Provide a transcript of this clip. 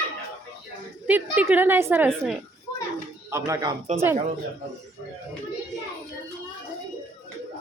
ते तिकडं नाही सरळ सरळ. अपना काम धंधा चल. करो ते अपना।